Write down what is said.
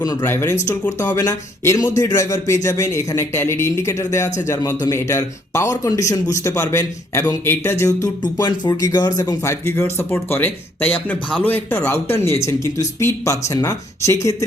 কোনো driver install করতে হবে না, এর মধ্যে ড্রাইভার পেয়ে যাবেন। এখানে একটা এলইডি ইন্ডিকেটর দেওয়া আছে, যার মাধ্যমে এটার পাওয়ার কন্ডিশন বুঝতে পারবেন। এবং এটা যেহেতু 2.4 গিগাহার্টজ এবং 5 গিগাহার্টজ সাপোর্ট করে, তাই আপনি ভালো একটা রাউটার নিয়েছেন কিন্তু স্পিড পাচ্ছেন না, সেক্ষেত্রে।